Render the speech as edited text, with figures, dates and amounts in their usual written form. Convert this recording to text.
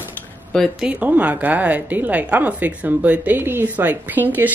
But they, oh my god, they like, I'ma fix them, but they these like pinkish.